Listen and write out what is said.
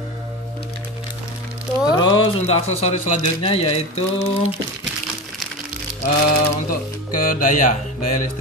Tuh. Terus untuk aksesoris selanjutnya yaitu untuk ke daya listrik.